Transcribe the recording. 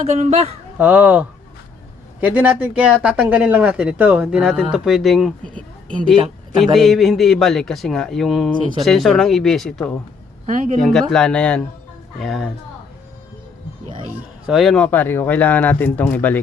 Ganun ba? Oo. Kaya di natin, kaya tatanggalin lang natin ito. Hindi natin to pwedeng Hindi tanggalin. Hindi ibalik kasi nga yung Sensor sensor ng EBS ito. Oh. Yung Ay, ganun ba? gatla na yan. Yan. Yay. So ayun mga pare ko, kailangan natin tong ibalik.